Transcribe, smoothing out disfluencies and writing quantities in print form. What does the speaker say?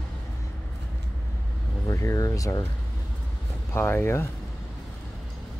Over here is our papaya.